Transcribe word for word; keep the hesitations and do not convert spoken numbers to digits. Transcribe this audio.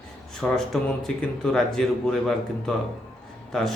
স্বরাষ্ট্রমন্ত্রী কিন্তু রাজ্যের উপর এবার কিন্তু তার।